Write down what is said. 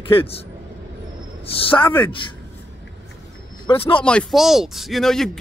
Kids. Savage. But it's not my fault. You know,